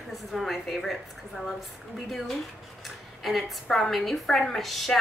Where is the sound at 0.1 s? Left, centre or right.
Centre.